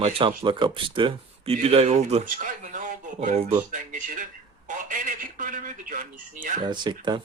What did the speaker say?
Machamp'la kapıştı. Bir ay oldu. 1,5 ay mı ne oldu o Oldu. bölüm üstünden geçeli. O en epik bölümüydü Journey'sin ya. Gerçekten.